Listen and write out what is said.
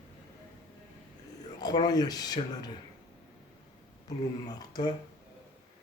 Kolonya şişeleri bulunmakta.